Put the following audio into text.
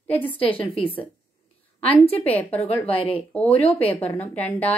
Registration fees. 5 പേപ്പറുകൾ വരെ ഓരോ പേപ്പറിനും 2000.